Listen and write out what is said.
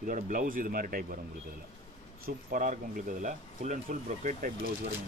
இதோட ப்ளவுஸ் இது மாதிரி டைப் வரும் உங்களுக்கு. இதில் சூப்பராக இருக்கும் உங்களுக்கு. இதில் full and full brocade type blouse வரும்.